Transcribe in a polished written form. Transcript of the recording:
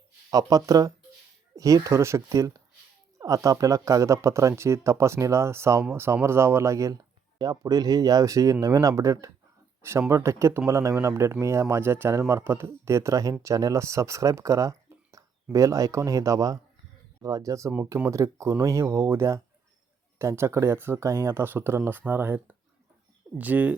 अपात्रही ठरू शकतील. आता आपल्याला कागदपत्रांची तपासणीला सामोरं जावं लागेल. यापुढीलही याविषयी नवीन अपडेट 100% तुम्हाला नवीन अपडेट मी या माझ्या चॅनलमार्फत देत राहीन. चॅनलला सबस्क्राईब करा, बेल आयकॉनही दाबा. राज्याचं मुख्यमंत्री कोणीही होऊ द्या, त्यांच्याकडे याचं काही आता सूत्र नसणार आहेत. जी.